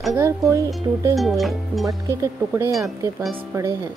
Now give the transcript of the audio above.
अगर कोई टूटे हुए मटके के टुकड़े आपके पास पड़े हैं।